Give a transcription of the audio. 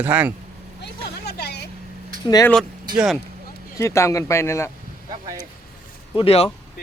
ทาง ไอ้พ่อมันรถใด เนี่ยรถเยอะหัน ขี่ตามกันไปนี่แหละ กับไผ ผู้เดียว